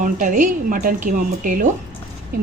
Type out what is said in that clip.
ఉంటుంది మటన్ కీమా ముట్టీలు.